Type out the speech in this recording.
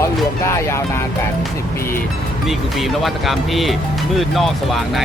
รวมได้ยาวนาน 8-10 ปี นี่คือฟิล์มนวัตกรรมที่มืดนอกสว่างใน